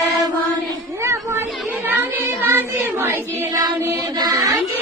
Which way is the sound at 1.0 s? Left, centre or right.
Right.